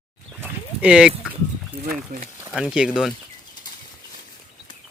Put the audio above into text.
एक, आणखी एक, दोन.